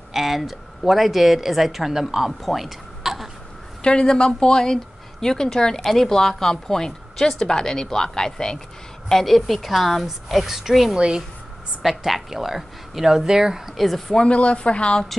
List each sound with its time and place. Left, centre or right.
0.1 s speech: centre
3.8 s speech: centre
9.1 s a woman's voice: centre
11.0 s speech: centre
11.8 s a woman's voice: centre
13.7 s a woman's voice: centre
14.2 s speech: left